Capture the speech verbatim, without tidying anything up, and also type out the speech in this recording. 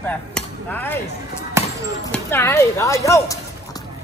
Nè. Này. Này, rồi vô.